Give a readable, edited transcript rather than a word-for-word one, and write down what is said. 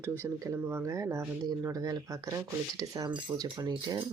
டியூஷனுக்கு கிளம்புவாங்க. நான் வந்து என்னோடய வேலை பார்க்குறேன். குளிச்சுட்டு சாமி பூஜை பண்ணிவிட்டு.